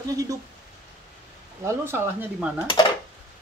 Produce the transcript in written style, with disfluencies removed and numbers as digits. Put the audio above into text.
Hidup. Lalu salahnya di mana?